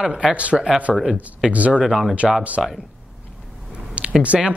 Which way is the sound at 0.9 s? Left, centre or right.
Centre.